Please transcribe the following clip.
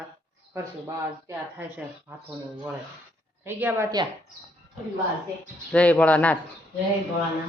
કરશું. બા ત્યાં થાય છે, હાથોને એવું વળે. થઈ ગયા બા ત્યાં? થોડી વાર છે. જય ભોળાનાથ. જય ભોળાનાથ.